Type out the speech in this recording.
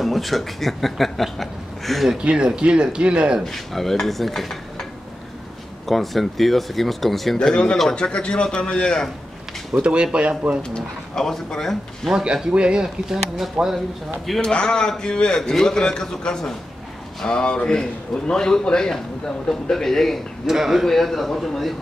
Mucho aquí. Killer, killer, killer, killer. A ver, dicen que consentidos, aquí nos consienten ¿Ya llegó de la mucho. Huachaca, chino? Todavía no llega. Ahorita voy a ir para allá, pues. ¿Ah, vas a ir para allá? No, aquí voy a ir, aquí está, en una cuadra, aquí, chaval. Aquí ve el Ah, aquí ve, te voy a traer acá a su casa. Ah, órale. Sí. No, yo voy por ella, ahorita que llegue. Yo voy a llegar hasta las 8, me dijo.